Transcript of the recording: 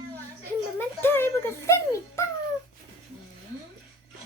한 번만 더 해보겠습니다.